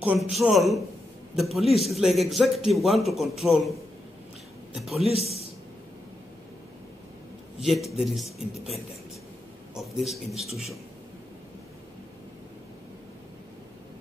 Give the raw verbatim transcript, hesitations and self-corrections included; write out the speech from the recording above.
Control the police. It's like executive want to control the police, yet there is independence of this institution.